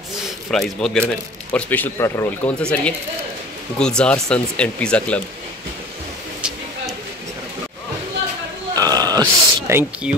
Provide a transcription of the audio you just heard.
Fries बहुत गर्म है। और स्पेशल पराठा रोल कौन सा सर ये? Gulzar sons and pizza club. Thank you.